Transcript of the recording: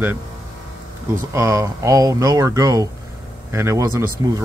That it was all no or go, and it wasn't a smooth.